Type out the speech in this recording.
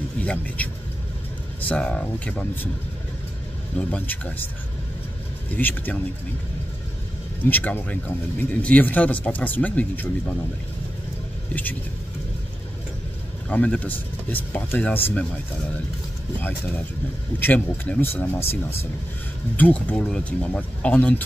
իր մեջ։ Սա հոգեբանություն է։ Նոր բան չկա այստեղ։ Եվ ինչ պետք է անենք մենք։ Ինչ կարող ենք անել մենք։ Եվ ընդհանրապես պատրաստվում ենք մենք ինչ-որ մի բան անել։ Ես չգիտեմ։ Ամեն դեպս ես պատերազմ եմ հայտարարել ու հայտարարում եմ ու չեմ հոգնելու սրա մասին ասելու։ Դուք բոլորդ իմ համար անընդունելի։